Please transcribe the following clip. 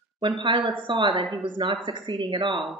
When Pilate saw that he was not succeeding at all,